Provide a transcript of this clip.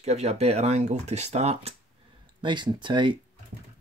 Gives you a better angle to start. Nice and tight.